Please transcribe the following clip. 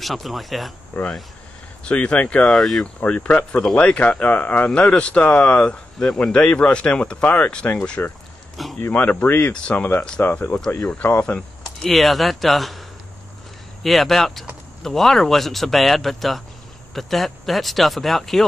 Something like that. Right. So you think, are you prepped for the lake? I noticed that when Dave rushed in with the fire extinguisher, you might have breathed some of that stuff. It looked like you were coughing. Yeah, about the water wasn't so bad, but that stuff about killed.